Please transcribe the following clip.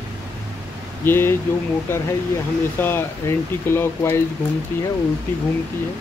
ये जो मोटर है ये हमेशा एंटी क्लॉकवाइज घूमती है, उल्टी घूमती है।